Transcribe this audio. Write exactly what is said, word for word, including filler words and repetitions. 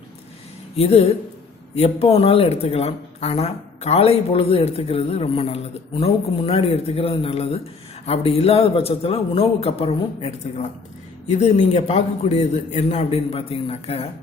இது எப்போ வேணாலும் எடுத்துக்கலாம். ஆனால் காலை பொழுது எடுத்துக்கிறது ரொம்ப நல்லது. உணவுக்கு முன்னாடி எடுத்துக்கிறது நல்லது. அப்படி இல்லாத பட்சத்தில் உணவுக்கு அப்புறமும் எடுத்துக்கலாம். இது நீங்கள் பார்க்கக்கூடியது என்ன அப்படின்னு பார்த்தீங்கன்னாக்கா.